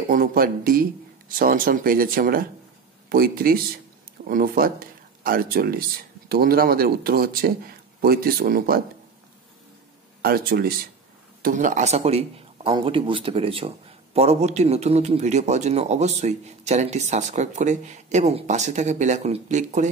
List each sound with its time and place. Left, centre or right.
0.1 s speech: right
10.2 s a man's voice: right